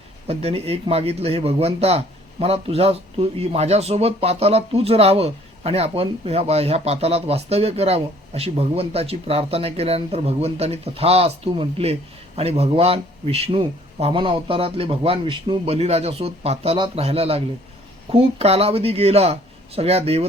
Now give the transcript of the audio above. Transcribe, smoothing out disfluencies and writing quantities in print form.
पण त्यांनी एक मागितलं, हे भगवंता, मला तू माझ्यासोबत पातालात तूच राहावं आणि आपण ह्या पातालात वास्तव्य करावं, अशी भगवंताची प्रार्थना केल्यानंतर भगवंतांनी तथास्तु म्हटले आणि भगवान विष्णू, वामन अवतारातले भगवान विष्णू बलिराजासोबत पातालात राहायला लागले. खूप कालावधी गेला. सगळ्या देव.